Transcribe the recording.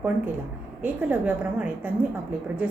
पण केला. एकलव्याप्रमाणे त्यांनी आपले प्रजेचे.